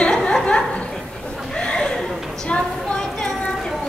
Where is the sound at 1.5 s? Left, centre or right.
Centre.